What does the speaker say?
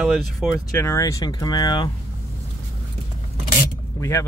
Mileage fourth generation Camaro. We have